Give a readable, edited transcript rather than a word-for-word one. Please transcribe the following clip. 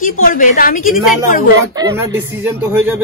কি পরবে তা আমি কি ডিসাইড করব? ওনার ডিসিশন তো হয়ে যাবে।